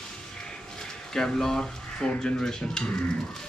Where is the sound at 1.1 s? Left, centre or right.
Centre.